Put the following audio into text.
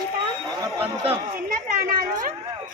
మన పంతం. చిన్న ప్రాణాలు.